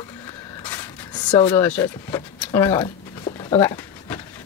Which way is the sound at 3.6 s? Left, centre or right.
Centre.